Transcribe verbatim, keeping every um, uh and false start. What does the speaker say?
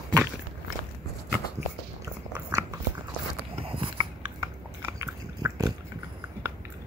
(no speech)